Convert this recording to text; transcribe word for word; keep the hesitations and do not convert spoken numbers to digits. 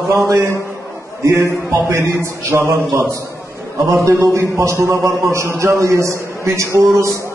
Է եւ պապերից ժառանգված։ Ավարտելով իմ պաշտոնավարման շրջանը ես մինչ օրս։